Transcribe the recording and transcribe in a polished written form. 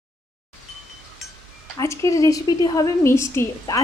আজকের রেসিপিটি হবে মিষ্টি।